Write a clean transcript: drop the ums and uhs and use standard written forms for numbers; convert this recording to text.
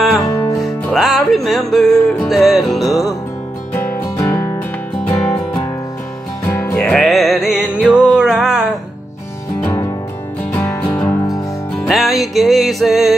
Well, I remember that look you had in your eyes. Now you gaze at